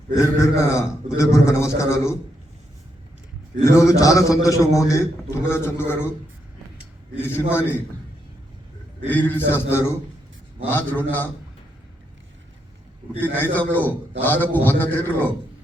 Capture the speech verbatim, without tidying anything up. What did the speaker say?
పేరు పేరున హృదయపూర్వక నమస్కారాలు. ఈరోజు చాలా సంతోషంగా ఉంది. తుమ్మల చందు గారు ఈ సినిమాని రీ రిలీజ్ చేస్తున్నారు మార్చి రెండున. ఉట్టి నైజాంలో దాదాపు వంద థియేటర్లో.